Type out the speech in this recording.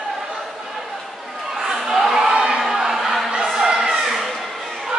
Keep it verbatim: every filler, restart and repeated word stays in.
Siniguro na ng Panginoon Jesucristo.